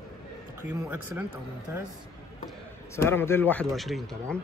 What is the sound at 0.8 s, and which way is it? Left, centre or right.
Speech, centre.